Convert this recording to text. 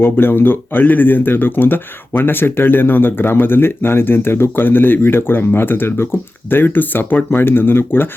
ಹೋಬಳಿಯ ಒಂದು ಹಳ್ಳಿಲಿದೆ ಅಂತ ಹೇಳಬೇಕು ಅಂತ. ಹೊನ್ನಶೆಟ್ಟಹಳ್ಳಿ ಅನ್ನೋ ಒಂದು ಗ್ರಾಮದಲ್ಲಿ ನಾನಿದ್ದೆ ಅಂತ ಹೇಳ್ಬೇಕು. ಅಲ್ಲಿಂದಲೇ ವಿಡಿಯೋ ಕೂಡ ಮಾಡ್ತಾ ಅಂತ ಹೇಳ್ಬೇಕು. ದಯವಿಟ್ಟು ಸಪೋರ್ಟ್ ಮಾಡಿ ನನ್ನನ್ನು ಕೂಡ.